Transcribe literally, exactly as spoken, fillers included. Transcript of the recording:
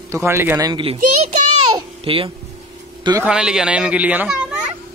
तो खाना लेके आना इनके लिए। ठीक है। ठीक है, तू भी खाना लेके आना इनके लिए ना।